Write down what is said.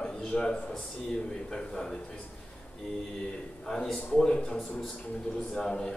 Езжают в Россию и так далее. То есть и они спорят там с русскими друзьями.